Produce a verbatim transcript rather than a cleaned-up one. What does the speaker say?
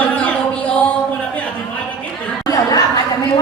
สโคปิโอ ควรจะไม่อธิบายสักนิดหนึ่ง เดี๋ยวล่าอาจจะไม่